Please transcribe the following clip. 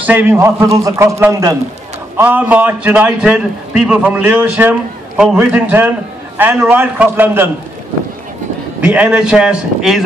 Saving hospitals across London. Our march united people from Lewisham, from Whittington, and right across London. The NHS is